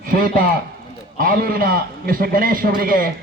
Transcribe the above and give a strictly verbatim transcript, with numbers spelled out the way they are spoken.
ಶ್ವೇತ ಆಲೂರಿನ mister Ganesh ಅವರಿಗೆ.